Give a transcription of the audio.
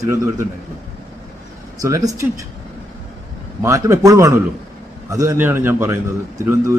തിരുവനന്തപുരത്ത് ഉണ്ടായിട്ടുള്ളത്. So let us change. മാറ്റം എപ്പോഴും വേണമല്ലോ. അത് തന്നെയാണ് ഞാൻ പറയുന്നത്. തിരുവനന്തപുരം.